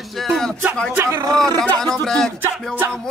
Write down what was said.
Nós capota, mas não breca, meu amor.